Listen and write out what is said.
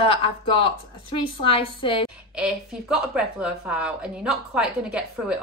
I've got 3 slices. If you've got a bread loaf out and you're not quite going to get through it